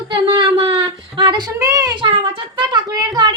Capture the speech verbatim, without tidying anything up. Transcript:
না মা। আরে শুনবি, সারা বছর তো ঠাকুরের ঘরে।